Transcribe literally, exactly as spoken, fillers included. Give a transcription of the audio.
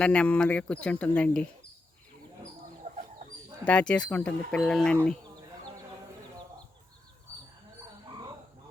నెమ్మదిగా కూర్చుంటుందండి, దాచేసుకుంటుంది పిల్లలన్నీ.